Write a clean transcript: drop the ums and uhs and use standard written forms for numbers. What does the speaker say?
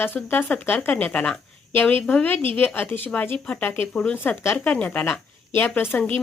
सुद्धा सत्कार करण्यात आला. यावेळी भव्य दिव्य आतिषबाजी, फटाके फोडून सत्कार करण्यात आला. या प्रसंगी.